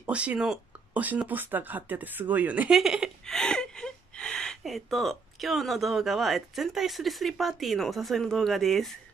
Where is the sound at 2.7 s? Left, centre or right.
Centre.